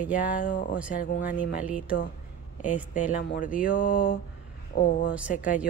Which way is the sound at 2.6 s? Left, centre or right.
Left.